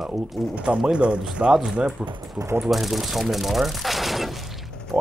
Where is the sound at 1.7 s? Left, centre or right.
Right.